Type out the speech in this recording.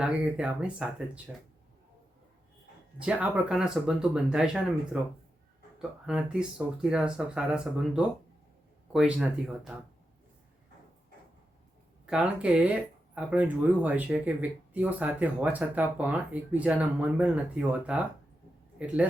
લાગે કે તે આપણી સાથે જ છે. જ્યાં આ પ્રકારના સંબંધો બંધાય છે ને મિત્રો, તો આનાથી સૌથી સારા સંબંધો કોઈ જ નથી હોતા. કારણ કે આપણે જોયું હોય છે કે વ્યક્તિઓ સાથે હોવા છતાં પણ એકબીજાના મનમેળ નથી હોતા, એટલે.